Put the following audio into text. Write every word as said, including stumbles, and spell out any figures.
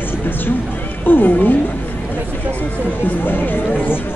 Participation. Oh.